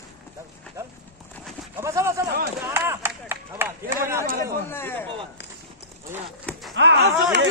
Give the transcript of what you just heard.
शाबाश।